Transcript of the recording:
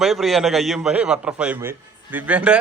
പോയി, പ്രിയന്റെ കയ്യും പോയി, ബട്ടർഫ്ലൈയും പോയി. ദിവ്യന്റെ.